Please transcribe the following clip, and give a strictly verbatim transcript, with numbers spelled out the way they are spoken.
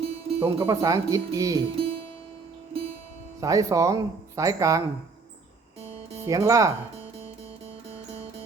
ตรงกับภาษาอังกฤษ E สายสองสายกลาง เสียงล่า